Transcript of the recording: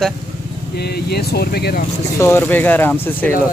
ये 100 रुपये के आराम से 100 रुपये का आराम से सेल।